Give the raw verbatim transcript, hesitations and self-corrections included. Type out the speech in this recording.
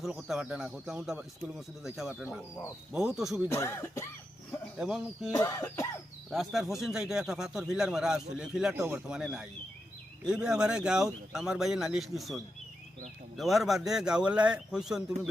করতে পারতে না, কোথাও স্কুল মসজিদে যাইতে পারতে না, বহুত অসুবিধা হয়। এমনকি রাস্তার পশ্চিম সাইডে একটা পাথর ফিলার মারা আছিল, এই ফিলারটাও বর্তমানে নাই। এই ব্যাপারে গাঁৱত আমার ভাইয়ে নালিশ দিছন, দেওয়ার বাদে গাঁওয়ালায় কইছন তুমি।